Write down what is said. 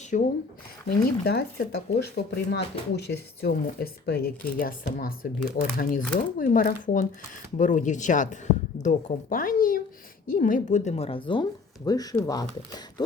Що мені вдасться також поприймати участь в цьому СП, який я сама собі організовую марафон. Беру дівчат до компанії, і ми будемо разом вишивати.